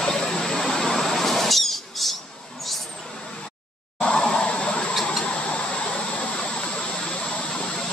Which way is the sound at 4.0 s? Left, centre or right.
Left.